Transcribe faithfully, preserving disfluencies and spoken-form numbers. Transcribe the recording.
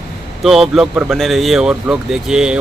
तो ब्लॉग पर बने रहिए और ब्लॉग देखिए।